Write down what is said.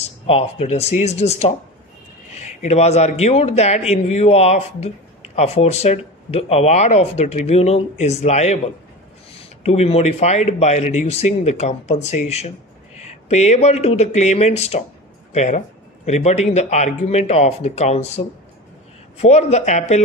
Of the deceased. Stop. It was argued that in view of the aforesaid, the award of the tribunal is liable to be modified by reducing the compensation payable to the claimant. Stop. Para. Rebutting the argument of the counsel for the appellant.